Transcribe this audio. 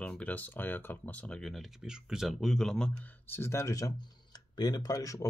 Biraz ayağa kalkmasına yönelik bir güzel uygulama. Sizden ricam beğeni paylaşıp